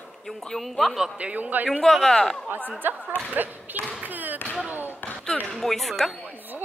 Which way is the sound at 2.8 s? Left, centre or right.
Right.